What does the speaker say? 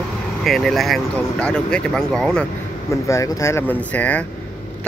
Hàng này là hàng thuần đã được ghép cho bản gỗ nè. Mình về có thể là mình sẽ